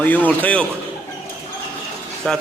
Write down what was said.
Yumurta yok. Zaten.